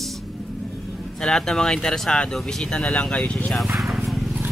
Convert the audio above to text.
Sa lahat ng mga interesado, bisita na lang kayo sa shop.